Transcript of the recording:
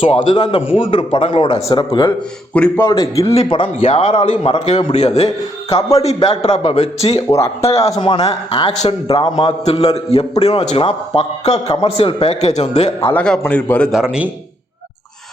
So அதுதான் இந்த மூன்று படங்களோட சிறப்புகள். குறிப்பாக அவருடைய கில்லி படம் யாராலையும் மறக்கவே முடியாது. கபடி பேக்ட்ராப்பை வச்சு ஒரு அட்டகாசமான action drama thriller எப்படி வேணாலும் வச்சுக்கலாம். பக்கா கமர்ஷியல் பேக்கேஜ் வந்து அழகாக பண்ணியிருப்பார் தரணி.